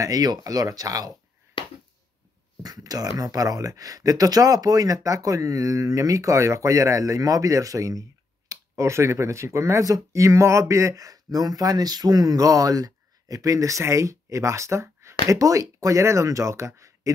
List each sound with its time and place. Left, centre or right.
0.0 s speech: right
2.6 s speech: right
8.5 s speech: right